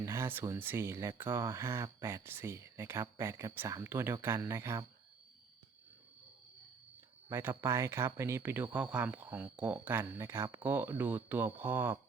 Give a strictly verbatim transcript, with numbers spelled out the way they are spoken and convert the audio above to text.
ห้าศูนย์สี่ และก็ ห้าแปดสี่ นะครับ แปด กับ สาม ตัวเดียวกันนะครับ ใบต่อไปครับใบนี้ไปดูข้อความของโกะกันนะครับ โกะดูตัวพ่อ